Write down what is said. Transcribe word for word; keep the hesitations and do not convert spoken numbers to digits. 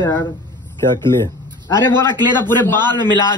यार। क्या क्ले? अरे बोला क्ले तो पूरे बाल में मिला।